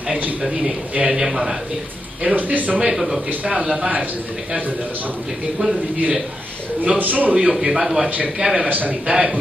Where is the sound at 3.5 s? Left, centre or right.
Right.